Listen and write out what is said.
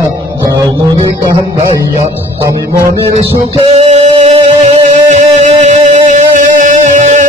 যাও মোরে কান্দাইয়া, আমি মনের সুখে।